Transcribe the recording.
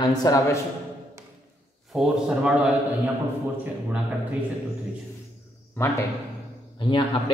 Answer આવે છે 4. સરવાળો આવ્યો તો અહીંયા પણ 4 છે, ગુણાકાર 3 છે તો 3 છે. માટે અહીંયા આપણે.